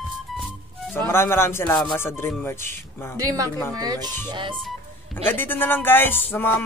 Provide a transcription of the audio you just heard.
So maraming maraming salamat sa Dream Merch. Dream Monkey Merch. Yes. Hanggang dito na lang guys sa mga